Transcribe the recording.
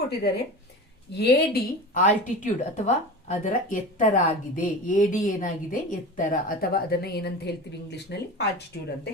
ಕೊಟ್ಟಿದ್ದಾರೆ AD altitude ಅಥವಾ ಅದರ ಎತ್ತರ ಆಗಿದೆ. AD ಏನಾಗಿದೆ? ಎತ್ತರ, ಅಥವಾ ಅದನ್ನ ಏನಂತ ಹೇಳ್ತೀವಿ ಇಂಗ್ಲಿಷ್ನಲ್ಲಿ? ಆಲ್ಟಿಟ್ಯೂಡ್ ಅಂತ.